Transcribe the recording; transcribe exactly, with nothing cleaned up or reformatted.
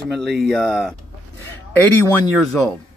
Approximately uh, eighty-one years old.